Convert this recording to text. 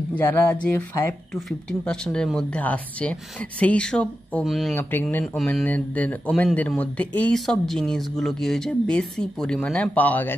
যারা যে 5 to 15%-এর মধ্যে আসছে, সেই সব প্রেগনেন্ট ওমেনদের মধ্যে এই সব জিনিসগুলো কী হয়েছে, বেশি পরিমাণে পাওয়া গেছে।